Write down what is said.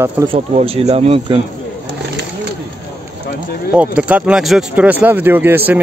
Qilib sotib olishinglar mumkin. Xo'p, diqqat bilan kuzatib turasizlar, videoga esa.